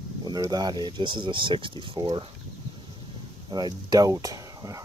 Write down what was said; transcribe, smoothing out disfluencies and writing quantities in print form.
When they're that age. This is a 64. And I doubt.